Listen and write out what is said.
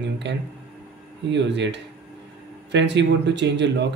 You can use it. Friends, you want to change the lock.